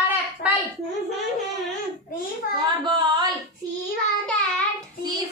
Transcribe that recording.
Apple. B for ball. C for cat. C.